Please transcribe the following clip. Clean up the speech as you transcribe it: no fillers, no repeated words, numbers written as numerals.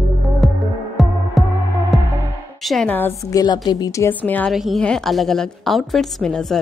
शहनाज गिल अपने BTS में आ रही हैं अलग अलग आउटफिट्स में नजर।